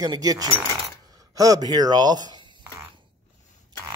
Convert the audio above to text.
Going to get your hub here off.